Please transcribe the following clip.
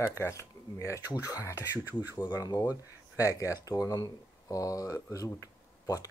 Fel kellett, mivel ráadásul csúcsforgalomban volt, fel kellett tolnom az út.